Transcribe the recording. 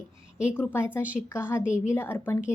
1 रुपयाचा शिक्का हा देवीला अर्पण केला.